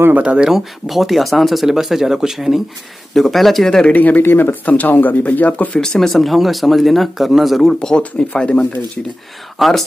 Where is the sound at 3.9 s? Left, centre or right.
Left.